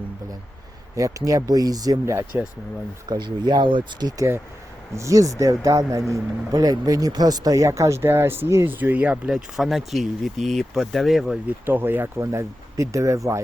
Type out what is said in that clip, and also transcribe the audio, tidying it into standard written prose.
Блин. Як небо і земля, чесно вам скажу. Я от скільки їздив, да, на ній, блядь, мені просто, я кожен раз їздю, я, блядь, фанатію від її подриву, від того, як вона підриває.